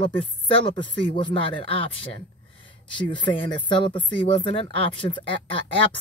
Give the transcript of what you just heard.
Celibacy was not an option. She was saying that celibacy wasn't an option.